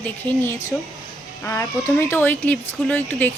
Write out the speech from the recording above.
দেখেই নিয়েছো। আর প্রথমেই তো ওই ক্লিপসগুলো একটু দেখে।